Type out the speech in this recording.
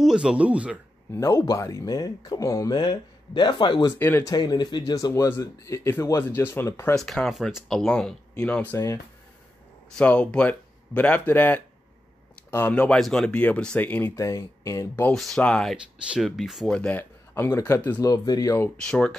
Who is a loser? Nobody, man. Come on, man. That fight was entertaining if it wasn't just from the press conference alone. You know what I'm saying? So, but after that, nobody's going to be able to say anything, and both sides should be for that. I'm going to cut this little video short.